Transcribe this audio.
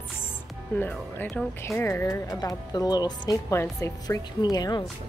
No, I don't care about the little snake plants. They freak me out.